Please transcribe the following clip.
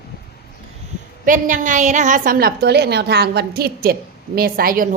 เป็นยังไงนะคะสำหรับตัวเลขแนวทางวันที่ 7 เมษายน